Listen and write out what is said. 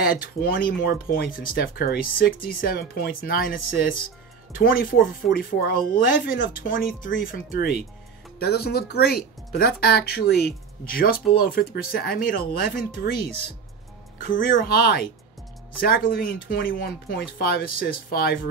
I had 20 more points than Steph Curry, 67 points, 9 assists, 24 for 44, 11 of 23 from 3. That doesn't look great, but that's actually just below 50%. I made 11 threes. Career high. Zach LaVine, 21 points, 5 assists, 5